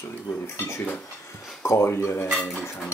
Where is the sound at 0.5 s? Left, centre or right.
Left.